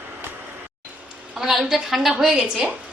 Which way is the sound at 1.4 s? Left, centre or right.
Centre.